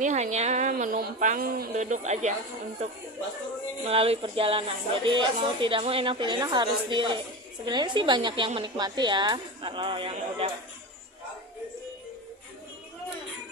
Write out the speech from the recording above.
Ini hanya menumpang duduk aja untuk melalui perjalanan. Jadi mau tidak mau, enak tidak enak harus diri. Sebenarnya sih banyak yang menikmati ya kalau yang udah.